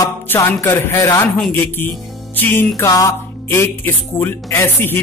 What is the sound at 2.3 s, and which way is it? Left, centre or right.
Music, left.